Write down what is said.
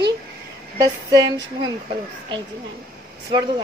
بس مش مهم خلاص عادي يعني، بس برضه.